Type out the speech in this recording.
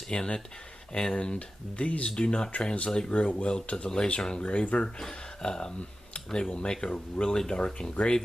In it, and these do not translate real well to the laser engraver. They will make a really dark engraving.